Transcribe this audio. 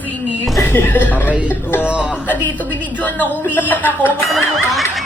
Finish. Aray ko. Punta dito, binidyoan ako, umiiyak ako. Kapal ang mukha.